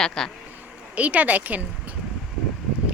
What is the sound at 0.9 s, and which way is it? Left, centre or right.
Speech, right.